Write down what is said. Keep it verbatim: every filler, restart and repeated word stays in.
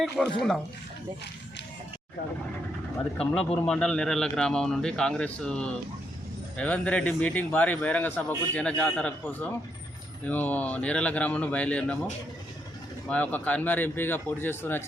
కోరుతున్నాం. అది కమలాపూర్ మండలం నేరెళ్ల గ్రామం నుండి కాంగ్రెస్ రేవంత్ రెడ్డి మీటింగ్ భారీ బహిరంగ సభకు జన జాతర కోసం మేము నేరెళ్ల గ్రామం నుండి బయలుదేరినాము. మా యొక్క కన్మార్ ఎంపీగా పోటీ చేస్తున్న.